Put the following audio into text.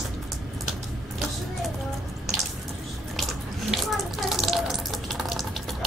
不是那个，就是说话的太多了，有时候。